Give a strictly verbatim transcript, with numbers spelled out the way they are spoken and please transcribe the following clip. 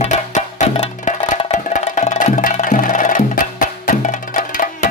(no speech)